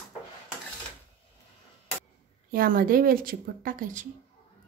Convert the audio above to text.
यामध्ये वेलची पूड टाकायची.